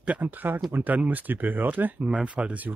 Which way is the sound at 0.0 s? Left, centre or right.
Right.